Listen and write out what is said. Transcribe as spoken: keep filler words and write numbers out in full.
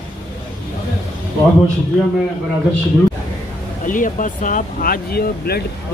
बहुत बहुत शुक्रिया। मैं बरादर शिबलू। अली अब्बास साहब, आज ये ब्लड।